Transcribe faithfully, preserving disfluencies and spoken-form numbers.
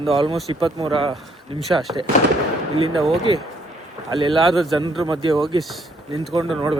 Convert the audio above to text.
ಒಂದು ಆಲ್ಮೋಸ್ಟ್ ಇಪ್ಪತ್ತ್ಮೂರ ನಿಮಿಷ ಅಷ್ಟೇ. ಇಲ್ಲಿಂದ ಹೋಗಿ ಅಲ್ಲೆಲ್ಲಾದ್ರೂ ಜನರ ಮಧ್ಯೆ ಹೋಗಿ ಸ್- ನಿಂತ್ಕೊಂಡು ನೋಡ್ಬೇಕು.